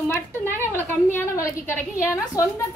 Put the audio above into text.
மட்டும்தாங்க இவ்வளவு கம்மியான விலைக்கு கிடைக்கும். ஏன்னா சொந்த.